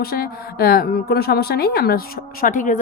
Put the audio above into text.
কোনো সমস্যা নেই, আমরা সঠিক।